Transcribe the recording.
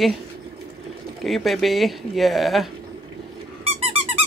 Get your baby. Yeah.